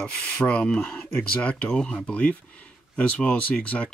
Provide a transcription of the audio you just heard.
from X-Acto, I believe, as well as the